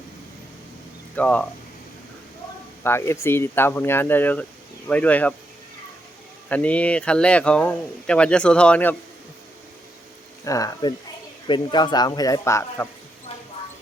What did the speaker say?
ก็ ฝาก FC ติดตามผลงานได้ไว้ด้วยครับ คันนี้คันแรกของจังหวัดยโสธรครับ เป็น 93 ขยายปากครับ